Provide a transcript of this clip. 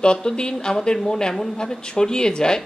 ততদিন আমাদের মন এমনভাবে ছড়িয়ে যায়।